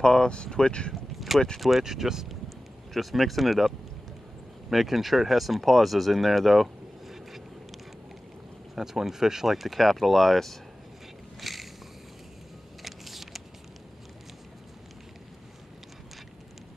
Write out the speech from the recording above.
Pause, twitch, twitch, twitch, just mixing it up. Making sure it has some pauses in there though. That's when fish like to capitalize.